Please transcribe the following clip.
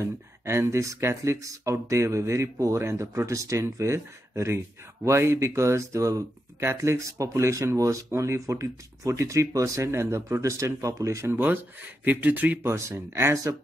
And these Catholics out there were very poor and the Protestant were rich. Why? Because the Catholics population was only 43% and the Protestant population was 53%. As the